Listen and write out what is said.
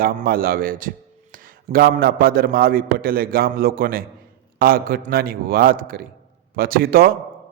ગામમાં લાવે છે. ગામના પાદરમાં આવી પટેલે ગામ લોકોને આ ઘટનાની વાત કરી. પછી તો.